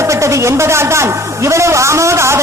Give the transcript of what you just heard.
என்பதால் தான் இவ்வளவு ஆமோத.